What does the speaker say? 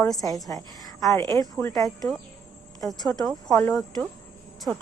বড় সাইজ হয়, আর এর ফুলটা একটু ছোট, ফলও একটু ছোট।